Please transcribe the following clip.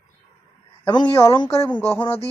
এবং এই অলঙ্কার এবং গহনা দিয়ে।